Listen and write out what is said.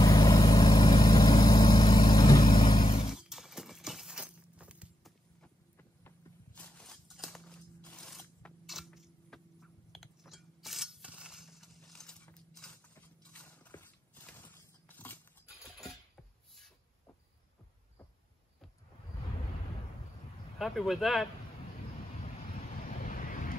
Happy with that.